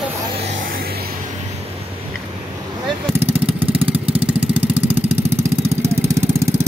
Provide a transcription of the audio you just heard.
(no speech)